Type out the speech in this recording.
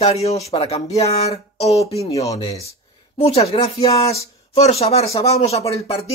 Para cambiar opiniones. Muchas gracias. Forza Barça, vamos a por el partido.